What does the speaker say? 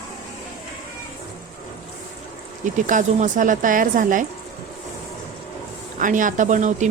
इथे काजू मसाला तयार झालाय आणि आता बनवते.